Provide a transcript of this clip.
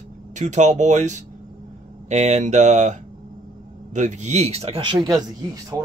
Two tall boys, and the yeast. I gotta show you guys the yeast. Hold